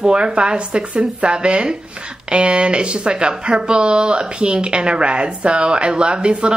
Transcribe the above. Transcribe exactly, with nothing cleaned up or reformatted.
Four, five, six, and seven. And it's just like a purple, a pink, and a red. So I love these little